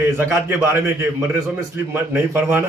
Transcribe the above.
ज़कात के बारे में कि मदरसों में स्लिप नहीं फरवाना।